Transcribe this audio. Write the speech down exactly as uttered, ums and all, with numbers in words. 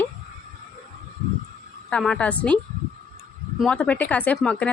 టమాటాస్ని మూత పెట్టి కాసేపు మగ్గని.